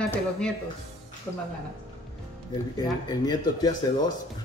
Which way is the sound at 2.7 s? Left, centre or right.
Centre.